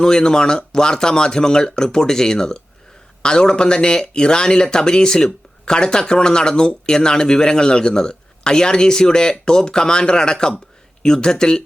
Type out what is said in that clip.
എന്നുമാണ് വാർത്താമാധ്യമങ്ങൾ റിപ്പോർട്ട് ചെയ്യുന്നത്. അതോടൊപ്പം തന്നെ ഇറാനിലെ തബ്രീസിലും കടുത്ത ആക്രമണം നടന്നു എന്നാണ് വിവരങ്ങൾ നൽകുന്നത്. IRGCയുടെ ടോപ്പ് കമാൻഡർ അടക്കം യുദ്ധത്തിൽ